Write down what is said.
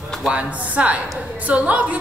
One side. So a lot of you